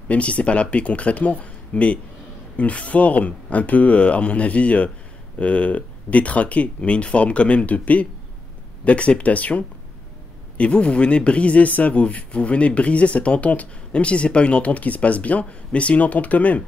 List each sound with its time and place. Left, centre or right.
0.1 s speech: left